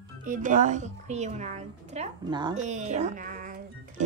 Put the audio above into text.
Ed ecco qui un'altra. Un'altra. E un'altra.